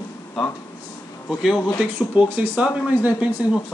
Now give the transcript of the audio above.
tá? Porque eu vou ter que supor que vocês sabem, mas de repente vocês não sabem.